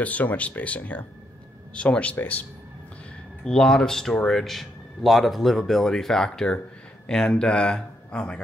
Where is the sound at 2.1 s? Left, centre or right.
Left.